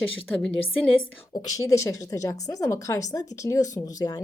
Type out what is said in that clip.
Şaşırtabilirsiniz. O kişiyi de şaşırtacaksınız ama karşısına dikiliyorsunuz yani.